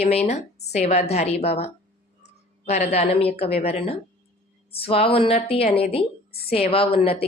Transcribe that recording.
ప్రియమైన సేవాధారి భవ. వరదానం యొక్క వివరణ: స్వ ఉన్నతి అనేది సేవా ఉన్నతి.